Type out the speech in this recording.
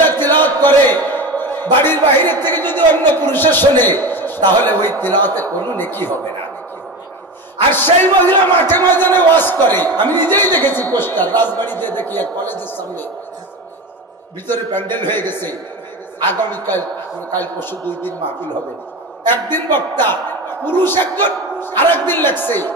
তিলাওয়াত করে, বাড়ির বাইরে থেকে যদি অন্য পুরুষের শোনে, তাহলে ওই তিলাওয়াতে কোনো নেকি হবে না। আর সেই মহিলা মাঠে ময়দানে ওয়াজ করে, আমি নিজেই দেখেছি পোস্টার, রাজবাড়িতে দেখি এক কলেজের সামনে ভিতরে প্যান্ডেল হয়ে গেছে, আগামীকাল কাল পরশু 2 দিন মাহফিল হবে, একদিন বক্তা পুরুষ একজন, আর একদিন লেখছে।